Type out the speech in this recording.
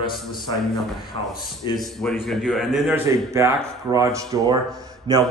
Rest of the siding on the house is what he's going to do. And then there's a back garage door. Now,